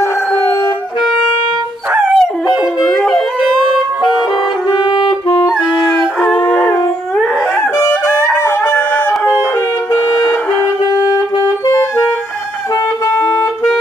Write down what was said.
(no speech)